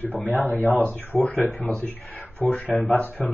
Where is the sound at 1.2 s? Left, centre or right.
Left.